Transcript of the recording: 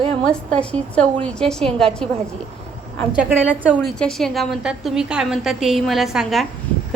मस्त अशी चवळीच्या शेंगाची भाजी. आमच्याकडे याला चवळीच्या शेंगा म्हणतात, तुम्ही काय म्हणता तेही मला सांगा.